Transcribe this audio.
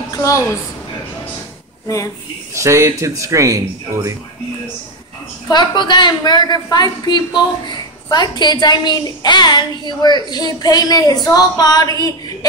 Clothes. Man. Say it to the screen, Uri. Purple guy murdered five people, five kids, I mean, and he painted his whole body.